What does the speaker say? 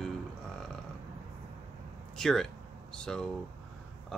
cure it. So.